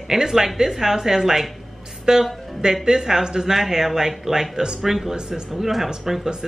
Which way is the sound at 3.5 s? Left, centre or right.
Centre.